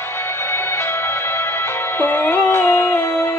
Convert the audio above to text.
Ooh.